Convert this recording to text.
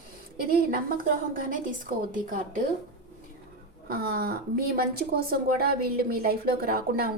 ఇది నమ్మకద్రోహంగానే తీసుకోవద్దు ఈ కార్డు. మీ మంచి కోసం కూడా వీళ్ళు మీ లైఫ్లోకి రాకుండా.